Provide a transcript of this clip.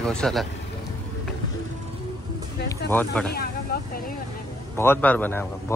गौशाला बहुत बड़ा, बहुत बार बनाया हुआ।